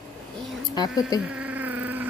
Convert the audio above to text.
Apa tu?